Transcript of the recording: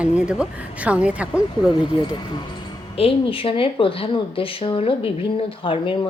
জানিয়ে দেবো। সঙ্গে থাকুন, পুরো ভিডিও দেখুন। এই মিশনের প্রধান উদ্দেশ্য হলো বিভিন্ন ধর্মের।